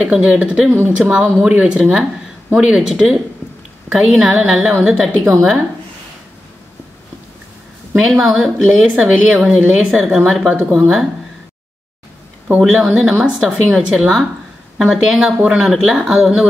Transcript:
கொஞ்சம் எடுத்துகிட்டு மிச்சமாவை மூடி வச்சுருங்க. மூடி வச்சுட்டு கையினால் நல்லா வந்து தட்டிக்கோங்க. மேல் மாவு லேசாக வெளியே கொஞ்சம் லேசாக இருக்கிற மாதிரி பார்த்துக்கோங்க. இப்போ உள்ளே வந்து நம்ம ஸ்டஃபிங் வச்சிடலாம். நம்ம தேங்காய் பூரணம் இருக்குல்ல, அதை வந்து.